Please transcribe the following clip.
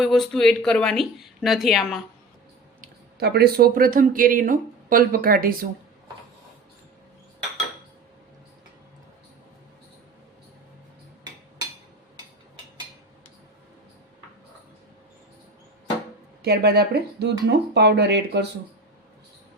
વસ્તુ એડ કરવાની નથી આમાં. તો આપણે સૌપ્રથમ કેરીનો પલ્પ કાઢીશું. ત્યારબાદ આપણે દૂધનો પાવડર એડ કરશું.